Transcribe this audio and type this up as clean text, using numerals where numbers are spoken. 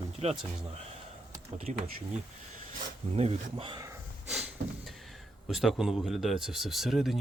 Вентиляція, не знаю, потрібно чи ні, невідомо. Ось так воно виглядає це все всередині.